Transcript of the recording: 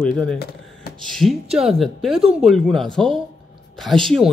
예전에 진짜 떼돈 벌고 나서 다시.